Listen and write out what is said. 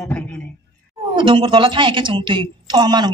Phai phi nai. Dungur tola thanng ya khe chung tui thoh ma nung.